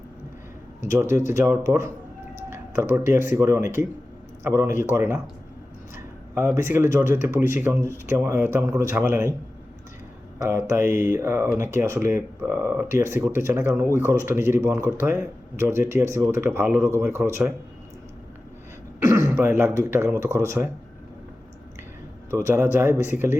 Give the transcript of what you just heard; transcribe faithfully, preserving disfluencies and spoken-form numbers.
জর্জিয়াতে যাওয়ার পর তারপর টিআরসি করে অনেকেই, আবার অনেকেই করে না। বেসিক্যালি জর্জিয়াতে পুলিশি কেমন কেমন তেমন কোনো ঝামেলা নেই, তাই অনেকে আসলে টিআরসি করতে চায় না, কারণ ওই খরচটা নিজেরই বহন করতে হয়। জর্জিয়া টিআরসি বাবদ একটা ভালো রকমের খরচ হয়, প্রায় লাখ দুই টাকার মতো খরচ হয়। তো যারা যায় বেসিক্যালি।